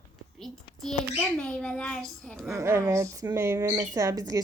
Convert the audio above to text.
Diğeri de meyveler, sebzeler. Evet, meyve mesela biz.